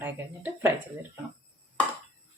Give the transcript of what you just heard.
കഴിഞ്ഞിട്ട് ഫ്രൈ ചെയ്തെടുക്കണം.